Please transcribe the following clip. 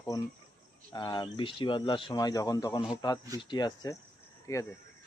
এখন বৃষ্টি বাদলার সময় যখন তখন হঠাৎ বৃষ্টি আসছে, ঠিক আছে।